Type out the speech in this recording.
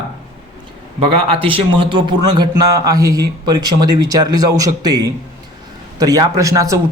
बघा, अतिशय महत्त्वपूर्ण घटना आहे ही, परीक्षेमध्ये विचारली जाऊ शकते. तर या प्रश्नाचं